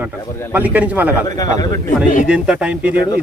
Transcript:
గంటలు. మళ్ళీ ఇక్కడ నుంచి మళ్ళీ కాదు. మన ఇది ఎంత టైం పీరియడ్?